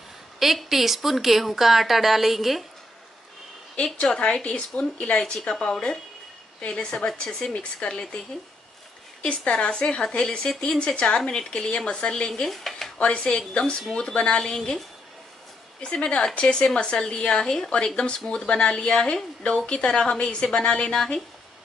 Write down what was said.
1 teaspoon गेहूं का आटा डालेंगे। 1/4 टीस्पून इलायची का पाउडर। पहले सब अच्छे से मिक्स कर लेते हैं। इस तरह से हथेली से 3 से 4 मिनट के लिए मसल लेंगे और इसे एकदम स्मूथ बना लेंगे। इसे मैंने अच्छे से मसल लिया है और एकदम स्मूथ बना लिया है। डो की तरह हमें इसे बना लेना है।